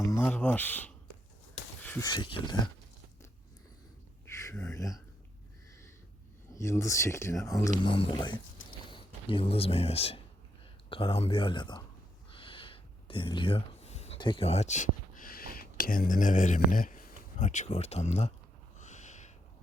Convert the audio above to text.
Var. Şu şekilde. Şöyle yıldız şeklini aldığından dolayı yıldız meyvesi Karambiala'da deniliyor. Tek ağaç, kendine verimli, açık ortamda.